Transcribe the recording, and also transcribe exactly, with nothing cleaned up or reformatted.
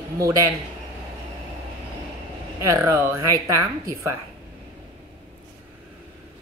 Model R hai tám thì phải.